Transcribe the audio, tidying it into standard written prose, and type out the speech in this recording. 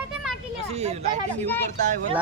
પછી લાઇટિંગ એવું કરતા હોય.